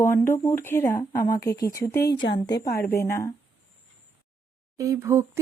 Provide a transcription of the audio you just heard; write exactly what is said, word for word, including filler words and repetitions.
গণ্ডমূর্খেরা আমাকে কিছুতেই জানতে পারবে না। এই ভক্তি।